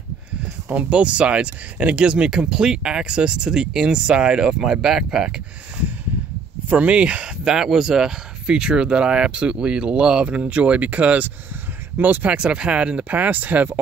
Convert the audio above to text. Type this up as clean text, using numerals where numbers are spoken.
on both sides, and it gives me complete access to the inside of my backpack. For me, that was a feature that I absolutely love and enjoy, because most packs that I've had in the past have